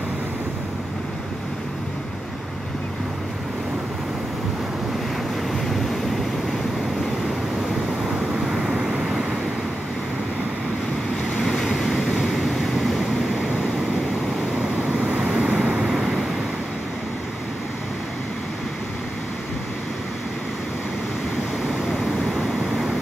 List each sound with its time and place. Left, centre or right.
5.5 s vehicle: centre
8.1 s vehicle: centre
11.2 s vehicle: centre
14.6 s vehicle: centre
15.1 s waves: centre
15.8 s waves: centre
21.6 s vehicle: centre